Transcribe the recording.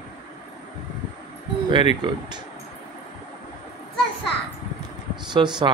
Very good. Sasa. Sasa.